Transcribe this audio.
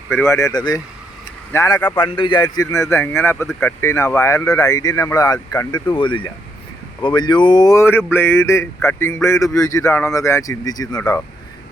പരിപാടിയായിട്ടത്. ഞാനൊക്കെ പണ്ട് വിചാരിച്ചിരുന്നത് എങ്ങനെ അപ്പോൾ ഇത് കട്ട് ചെയ്യുന്ന ആ വയറിന്റെ ഒരു ഐഡിയ നമ്മൾ കണ്ടിട്ട് പോലില്ല. അപ്പോൾ വലിയൊരു blade, cutting blade ഉപയോഗിച്ചിട്ടാണോ എന്നൊക്കെ ഞാൻ ചിന്തിച്ചിരുന്നു കേട്ടോ.